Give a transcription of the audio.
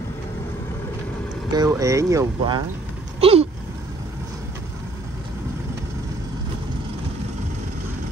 Kêu ế nhiều quá.